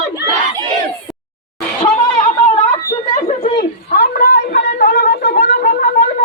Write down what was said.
সবাই আমরা রাত দিতে এসেছি। আমরা এখানে দলগত কোনো কথা বলবো।